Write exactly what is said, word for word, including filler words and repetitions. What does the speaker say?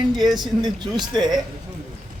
చేసింది చూస్తే.